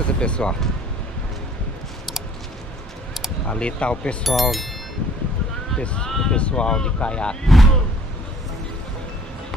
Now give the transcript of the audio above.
Pessoal. Ali tá o pessoal de caiaque.